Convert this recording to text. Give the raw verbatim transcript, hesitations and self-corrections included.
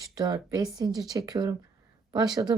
dört, beş zincir çekiyorum. Başladığım